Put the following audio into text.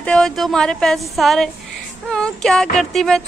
हो तुम्हारे पैसे सारे। हाँ, क्या करती मैं।